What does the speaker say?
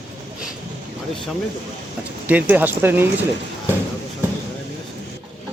বাড়ির সামনেই তো। আচ্ছা, টের পেয়ে হাসপাতালে নিয়ে গেছিলেন? তারপর সাথে ধরে নিয়ে আসি।